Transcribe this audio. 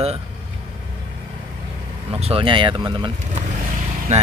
Nokselnya ya teman-teman. Nah,